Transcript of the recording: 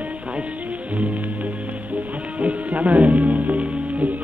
Ca è 'a stessa mano.